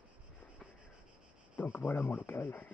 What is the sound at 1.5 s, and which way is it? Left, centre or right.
Speech, left.